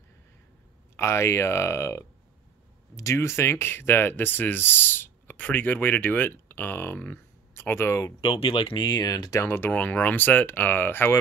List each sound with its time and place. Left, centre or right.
0.9 s speech: left
8.7 s speech: left
9.4 s speech: left
9.7 s speech: left